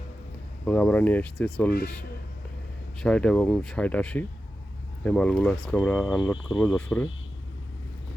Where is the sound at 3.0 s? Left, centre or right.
Centre.